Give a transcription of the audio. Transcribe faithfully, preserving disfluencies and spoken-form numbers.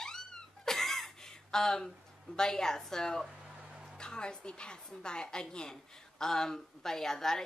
Um, but yeah, so cars be passing by again. Um, but yeah, that.